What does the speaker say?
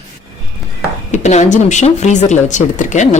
இப்போ நான் 5 நிமிஷம் ஃப்ரீசரில் வச்சு எடுத்திருக்கேன்.